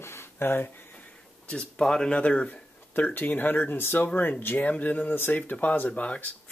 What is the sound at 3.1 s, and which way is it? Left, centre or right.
Speech, left.